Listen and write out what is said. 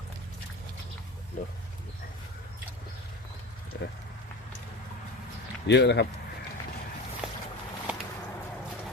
ดู เยอะนะครับ